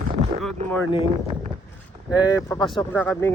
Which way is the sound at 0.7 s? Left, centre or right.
Centre.